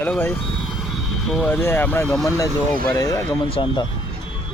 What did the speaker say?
Hello ભાઈ, તો આજે આપણે ગમનને જોવા ઊભા રહ્યા, ગમન શાંતા.